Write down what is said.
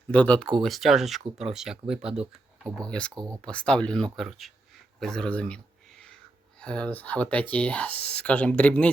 Додаткову стяжечку про всяк випадок обов'язково поставлю. Ну, коротше, ви зрозуміли. Вот эти, скажем, дрібниці.